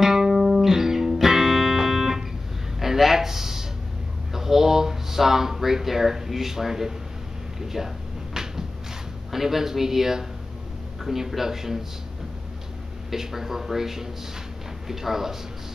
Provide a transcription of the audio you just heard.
And that's the whole song right there. You just learned it. Good job. Honey Buns Media, Cunha Productions, Fishburne Corporations, Guitar Lessons.